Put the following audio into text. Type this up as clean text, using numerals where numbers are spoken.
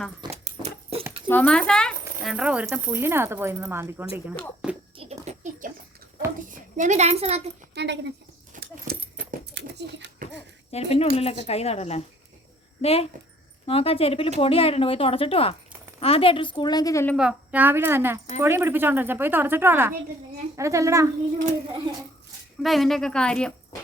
മൊമാസേ രണ്ടര ഒരുത്തൻ പുല്ലിനകത്ത് പോയി നിന്ന് മാന്തിക്കൊണ്ടിരിക്കണം. ഡാൻസ് ഞാൻ ഉണ്ടാക്കുന്ന. ചെരുപ്പിന്റെ ഉള്ളിലൊക്കെ കൈ തൊടല്ലേ. ദേ നോക്കാം, ചെരുപ്പിൽ പൊടിയായിട്ടുണ്ട്, പോയി തുടച്ചിട്ട് വാ. ആദ്യമായിട്ട് സ്കൂളിലേക്ക് ചെല്ലുമ്പോ രാവിലെ തന്നെ പൊടിയും പിടിപ്പിച്ചോണ്ട് പോയി തുടച്ചിട്ട് വാടാ. എടാ ചെല്ലടാ. എന്താ ഇവന്റെയൊക്കെ കാര്യം.